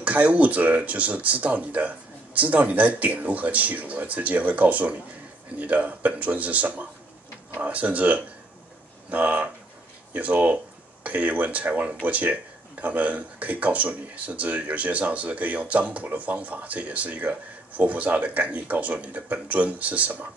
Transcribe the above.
开悟者就是知道你那点如何契入，而直接会告诉你你的本尊是什么啊，甚至那有时候可以问财王仁波切，他们可以告诉你，甚至有些上师可以用占卜的方法，这也是一个佛菩萨的感应，告诉你的本尊是什么。